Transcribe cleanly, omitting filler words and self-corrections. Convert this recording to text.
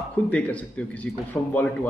खुद पे कर सकते हो किसी को from wallet to.